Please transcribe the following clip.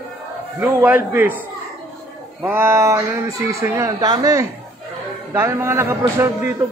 Blue Wild Beast. Mga ano yung season yan. Ang dami. Ang dami mga nakapreserve dito.